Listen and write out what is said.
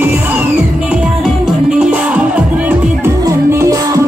मुन्निया रे मुन्निया, बदरी की दुल्हनिया।